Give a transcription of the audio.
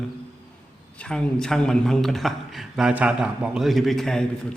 ช่างมันมั่งก็ได้ ราชาดาบบอกเอออย่าไปแคร์ไปสน